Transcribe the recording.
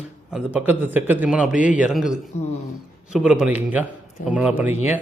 அந்த பக்கத்து தெற்கத்தி மனம் அப்படியே இறங்குது. சூப்பராக பண்ணிக்கிங்க, ரொம்ப நல்லா பண்ணிக்கிங்க.